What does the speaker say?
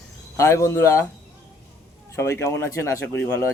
High বন্ধুরা, সবাই কেমন আছেন? আশা করি ভালো।